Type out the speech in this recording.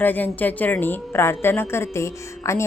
महाराजांच्या चरणी प्रार्थना करते आणि.